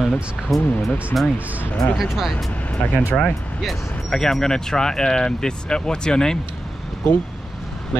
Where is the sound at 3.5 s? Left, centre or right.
Centre.